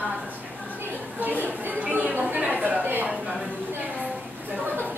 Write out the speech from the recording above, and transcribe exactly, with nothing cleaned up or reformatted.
急に急に送られたら。